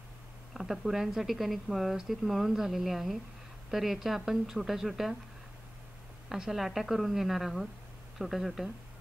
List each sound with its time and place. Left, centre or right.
0.6 s a woman's voice: centre
6.2 s a woman's voice: centre